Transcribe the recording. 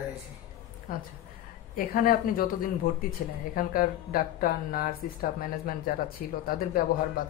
আচ্ছা, এখানে আপনি যতদিন ভর্তি ছিলেন এখানকার doctor, nurse, staff, management যারা ছিল তাদের ব্যবহার বা